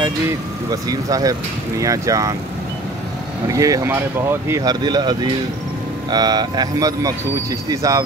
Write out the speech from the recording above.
जी वसीम साहब मियाँ चांद और ये हमारे बहुत ही हरदिल अजीज़ अहमद मकसूद चिश्ती साहब।